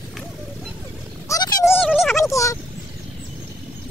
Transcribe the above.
ৰুলি হ'ব নেকি?